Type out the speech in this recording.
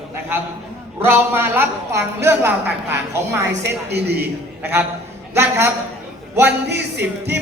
นะครับ เรามารับฟังเรื่องราวต่างๆของ Mindset ดีๆนะครับด้านครับ วันที่ 10 ที่